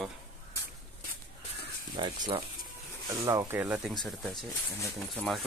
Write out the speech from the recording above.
பேக்ஸ்லாம் எல்லாம் ஓகே, எல்லா திங்ஸ் எடுத்தாச்சு. எல்லா திங்ஸும் மறக்க.